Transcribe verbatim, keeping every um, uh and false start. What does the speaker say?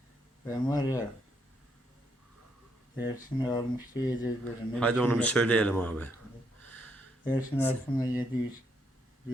Ben var ya, dersini almıştı ezberim. Haydi onu bir söyleyelim abi. Dersin altına yedi yüz.